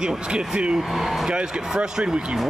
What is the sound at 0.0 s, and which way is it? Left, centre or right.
Speech, right.